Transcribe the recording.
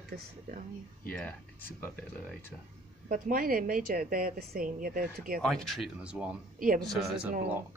This, yeah. Yeah, it's above it, levator. But minor and major, they are the same. Yeah, they're together. I treat them as one. Yeah, because so as a block.